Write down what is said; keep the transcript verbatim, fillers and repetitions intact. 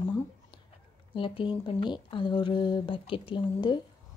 நல்லா க்ளீன் பண்ணி அதை ஒரு பக்கெட்டில் வந்து.